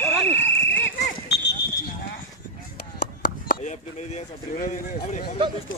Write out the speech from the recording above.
Allá, primer 10, a primer 10. Abre, abre, Pisco.